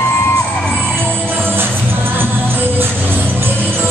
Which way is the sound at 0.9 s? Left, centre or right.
Right.